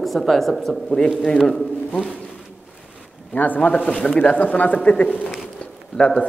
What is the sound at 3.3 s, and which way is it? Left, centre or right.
Speech, left.